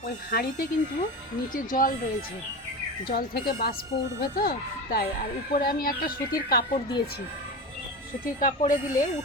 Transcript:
ওই হাঁড়িতে কিন্তু নিচে জল রয়েছে, জল থেকে বাষ্প উঠবে তো তাই। আর উপরে আমি একটা সুতির কাপড় দিয়েছি, সুতির কাপড়ে দিলে।